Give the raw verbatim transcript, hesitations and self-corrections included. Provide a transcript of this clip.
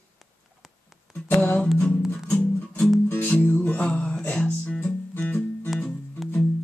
L Q R S.